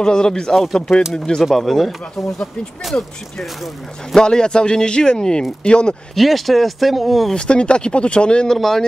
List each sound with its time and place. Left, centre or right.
0.0 s speech: centre
1.4 s speech: centre
4.1 s speech: centre
6.1 s speech: centre
7.3 s speech: centre
8.5 s speech: centre